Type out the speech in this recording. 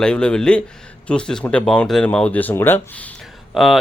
లైవ్లో వెళ్ళి చూసి తీసుకుంటే బాగుంటుందని మా ఉద్దేశం కూడా.